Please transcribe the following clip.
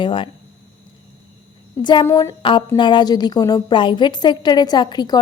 যেমন আপনারা যদি কোনো প্রাইভেট সেক্টরে চাকরি।